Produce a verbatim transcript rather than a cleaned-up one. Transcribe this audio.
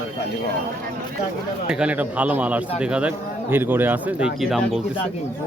এখানে একটা ভালো মাল আসছে, দেখা যাক, ভিড় করে আছে, দেখি কি দাম বলতেছে।